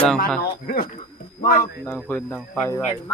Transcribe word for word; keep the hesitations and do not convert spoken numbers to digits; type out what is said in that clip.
ดังไฟ ดังฟืนดังไฟไว้.